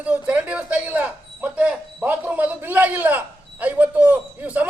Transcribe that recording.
ಇದು ಚರಂಡಿ ವ್ಯವಸ್ಥೆ ಆಗಿಲ್ಲ, ಮತ್ತೆ ಬಾತ್ರೂಮ್ ಅದು ಬಿಲ್ ಆಗಿಲ್ಲ. ಇವತ್ತು ಈ.